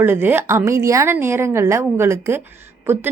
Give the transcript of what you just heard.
பொழுது அமைதியான நேரங்களில் உங்களுக்கு.